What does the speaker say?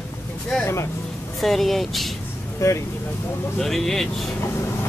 Yeah. How much? 30 each. 30. 30 each.